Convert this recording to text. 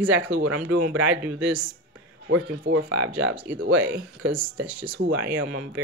Exactly what I'm doing, but I do this working 4 or 5 jobs either way, because that's just who I am. I'm very